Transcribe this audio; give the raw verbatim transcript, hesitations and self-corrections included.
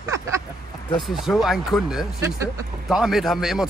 Das ist so ein Kunde, siehst du? Damit haben wir immer